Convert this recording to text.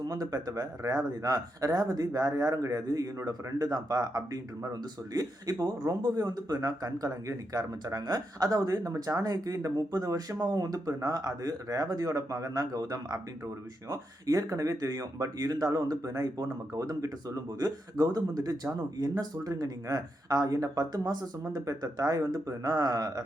சுமந்து பெத்தவ ரேவதி தான். ரேவதி வேற யாரும் கிடையாது, என்னோட ஃப்ரெண்டு தான்ப்பா அப்படின்ற மாதிரி வந்து சொல்லி இப்போ ரொம்பவே வந்து இப்போ கண் கலங்கி நிற்க ஆரம்பிச்சாங்க. அதாவது நம்ம ஜானகிக்கு இந்த 30 வருஷமாவும் வந்து இப்போ அது ரேவதியோட மகன் தான் கௌதம் அப்படின்ற ஒரு விஷயம் ஏற்கனவே தெரியும். பட் இருந்தாலும் வந்து இப்போ இப்போ நம்ம கௌதம் கிட்ட சொல்லும்போது கௌதம் வந்துட்டு, ஜானு என்ன சொல்றீங்க நீங்க? என்ன 10 மாசம் சுமந்து பெத்த தாய் வந்து இப்போ